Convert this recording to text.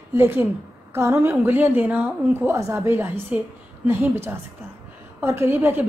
लेकिन कानों में उंगलियां देना उनको अज़ाब इलाही से नहीं बचा सकता। और करीब है कि।